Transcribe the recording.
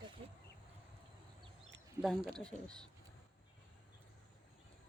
ধান কাটা শেষ।